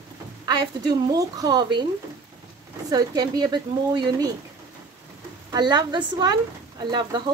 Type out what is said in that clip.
I have to do more carving so it can be a bit more unique. I love this one. I love the whole